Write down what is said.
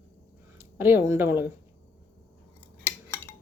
അറിയോ ഉണ്ടമുളക്?